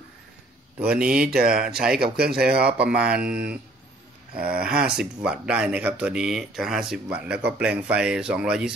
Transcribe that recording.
ตัวนี้จะใช้กับเครื่องใช้ไฟฟ้าประมาณ50 วัตต์ได้นะครับ ตัวนี้จะ 50 วัตต์ แล้วก็แปลงไฟ